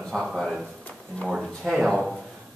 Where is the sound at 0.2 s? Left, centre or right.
Centre.